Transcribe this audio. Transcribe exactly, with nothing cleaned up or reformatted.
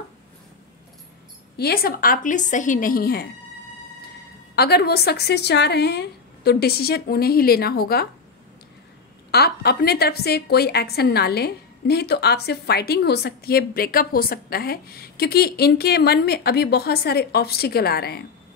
ये सब आपके लिए सही नहीं है। अगर वो सक्सेस चाह रहे हैं तो डिसीजन उन्हें ही लेना होगा। आप अपने तरफ से कोई एक्शन ना लें, नहीं तो आपसे फाइटिंग हो सकती है, ब्रेकअप हो सकता है, क्योंकि इनके मन में अभी बहुत सारे ऑब्स्टिकल आ रहे हैं।